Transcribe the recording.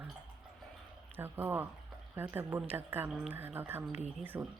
แล้วก็แล้วแต่บุญแต่กรรมนะคะเราทำดีที่สุด